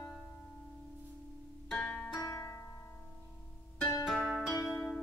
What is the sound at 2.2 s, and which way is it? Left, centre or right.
Music, left.